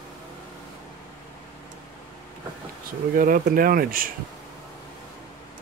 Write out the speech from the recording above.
So we got up and downage.